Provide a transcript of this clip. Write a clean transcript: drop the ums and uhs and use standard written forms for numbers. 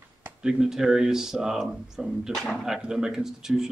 Dignitaries from different academic institutions.